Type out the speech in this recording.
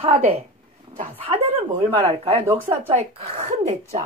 사대. 자, 사대는 뭘 말할까요? 넉사자에 큰 대자.